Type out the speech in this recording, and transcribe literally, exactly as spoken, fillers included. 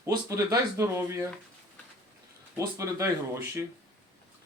Господи, дай здоров'я, Господи, дай гроші.